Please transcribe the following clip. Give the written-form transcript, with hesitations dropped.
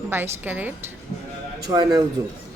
22 carat. 6 আনা ওজন।